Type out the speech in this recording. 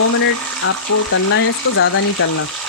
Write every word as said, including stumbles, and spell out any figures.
दो मिनट आपको तलना है इसको, ज़्यादा नहीं तलना।